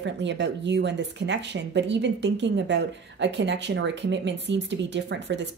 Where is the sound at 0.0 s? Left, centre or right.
Right.